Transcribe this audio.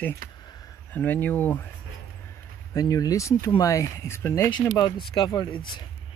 And when you listen to my explanation about the scaffold, it's